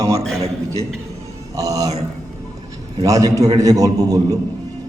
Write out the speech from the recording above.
আমার আর একদিকে। আর রাজ একটু আগে যে গল্প বললো,